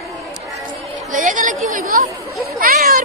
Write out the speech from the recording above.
লইয়া গেলে কি হইব? হ্যাঁ।